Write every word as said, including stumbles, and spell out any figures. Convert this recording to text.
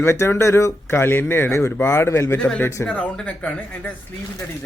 വെൽവെറ്റിന്റെ ഒരു കളി തന്നെയാണ്. ഒരുപാട് വെൽവെറ്റ് അപ്ഡേറ്റ്സ് ഉണ്ട്. റൗണ്ട് നെക്കാണ്. അതിന്റെ സ്ലീവിന്റെ ഡിസൈൻ.